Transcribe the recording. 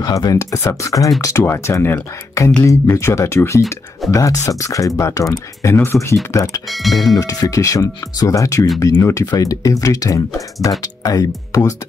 Haven't subscribed to our channel, kindly make sure that you hit that subscribe button and also hit that bell notification so that you will be notified every time that I post.